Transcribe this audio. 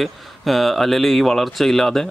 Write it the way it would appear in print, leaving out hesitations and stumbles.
അല്ലെങ്കിൽ ഈ വളർച്ചയില്ലാതെ.